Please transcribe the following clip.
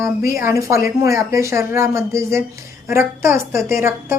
बी आणि फॉलेटमुळे आपल्या शरीरामध्ये जे रक्त असतं ते रक्त.